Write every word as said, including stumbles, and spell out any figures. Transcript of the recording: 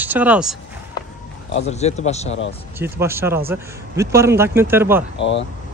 Чыгарабыз? Азыр жети баш чыгарабыз. Жети баш чыгарабыз, э? Бүт баарынын документтери бар? Ооба.